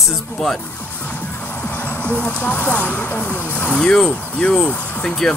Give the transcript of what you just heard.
Butt. We have shot down the enemy. You think you have